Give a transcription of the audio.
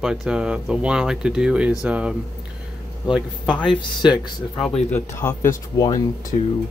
But the one I like to do is like 5-6 is probably the toughest one to